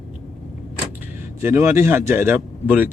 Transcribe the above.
จะเห็นว่าที่หาดใหญ่นะครับบริ